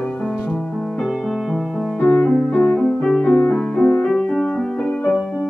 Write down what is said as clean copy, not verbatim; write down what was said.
(no speech)